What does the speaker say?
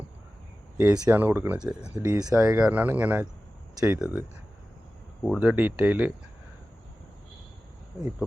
AC ആണ് കൊടുക്കുന്നത്. DC ആയ കാരണമാണ് ഇങ്ങനെ ചെയ്തത്. കൂടുതൽ ഡീറ്റെയിൽ ഇപ്പോൾ.